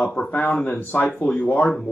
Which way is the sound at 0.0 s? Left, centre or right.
Centre.